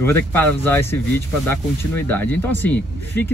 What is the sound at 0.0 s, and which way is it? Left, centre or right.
Speech, centre.